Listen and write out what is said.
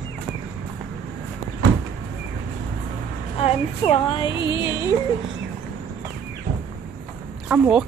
I'm flying. I'm walking.